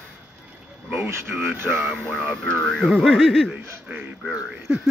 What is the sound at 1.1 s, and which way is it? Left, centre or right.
Speech, right.